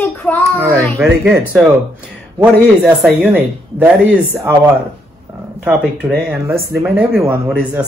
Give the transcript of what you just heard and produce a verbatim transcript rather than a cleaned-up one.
All right, very good. So what is S I unit? That is our uh, topic today, and let's remind everyone what is S